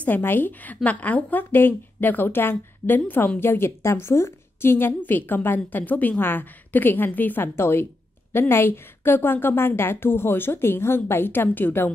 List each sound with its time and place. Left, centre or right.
0.0 s a woman's voice: left